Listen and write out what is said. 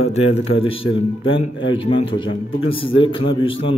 Değerli kardeşlerim, ben Ercüment Hocam. Bugün sizlere kına büyüsünü